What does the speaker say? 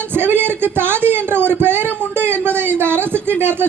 செவிலியருக்கு தாதி என்ற ஒரு பெயரும் உண்டு என்பதை இந்த அரசுக்கு நேரத்தில்.